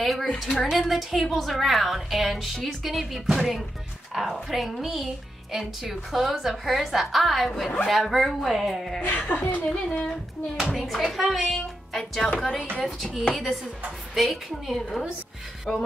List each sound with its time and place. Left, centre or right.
0.0 s speech: centre
9.0 s a woman's voice: left
9.7 s speech: centre
10.6 s speech: centre
12.4 s speech: centre
12.8 s speech: centre